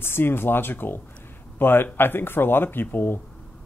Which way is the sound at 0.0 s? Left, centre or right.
Left.